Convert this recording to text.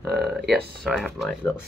Yes, so I have my little